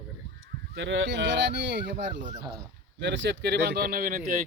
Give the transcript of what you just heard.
तर टेंजर आणि हे मारलं होतं. तर शेतकरी बांधवांना विनंती आहे.